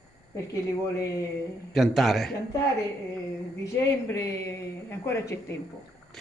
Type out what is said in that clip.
Perché li vuole Piantare. Piantare dicembre, ancora c'è tempo.